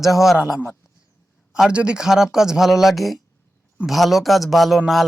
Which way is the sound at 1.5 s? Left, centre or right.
Centre.